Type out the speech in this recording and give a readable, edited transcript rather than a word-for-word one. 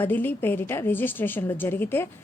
బదిలీ పేరిట రిజిస్ట్రేషన్లు జరిగితే.